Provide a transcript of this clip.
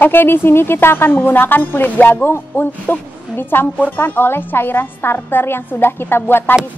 Oke, di sini kita akan menggunakan kulit jagung untuk dicampurkan oleh cairan starter yang sudah kita buat tadi.